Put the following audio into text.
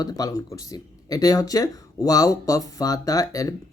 পালন করছি। এটাই হচ্ছে ওয়াও কফ ফাতা এর।